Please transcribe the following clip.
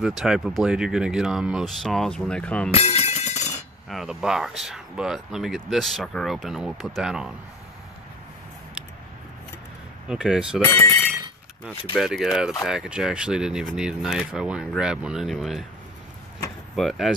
The type of blade you're going to get on most saws when they come out of the box. But let me get this sucker open and we'll put that on. Okay, so that was not too bad to get out of the package. I actually didn't even need a knife. I went and grabbed one anyway. But as